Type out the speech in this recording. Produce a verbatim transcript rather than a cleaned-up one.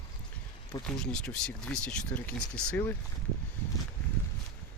Потужність у всіх двісті чотири кінські сили.